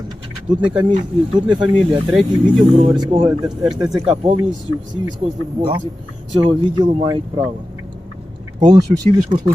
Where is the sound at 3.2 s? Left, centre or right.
Centre.